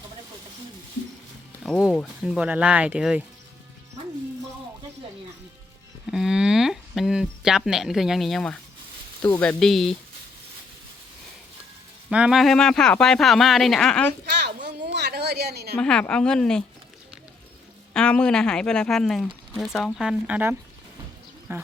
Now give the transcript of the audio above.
โอ้ มันบ่ละลายติเฮ้ย มันบ่ออกจักเทื่อนี่นะ มันจับแน่นคือหยังนี่ยังวะ ตู้แบบดี มา มาเฮ้ย มา ผ่าวไปผ่าวมาได้เนี่ย อ่ะ อ่ะ ผ่าวเมืองัวเด้อเดี๋ยวนี้นะ มาหาบเอาเงินนี่ เอามือน่ะหายไปละ 1,000 เหลือ 2,000 เอาดำ อ่ะ